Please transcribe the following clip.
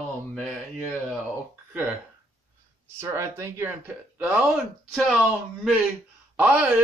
Oh man, yeah, okay. Sir, I think you're in. Don't tell me. I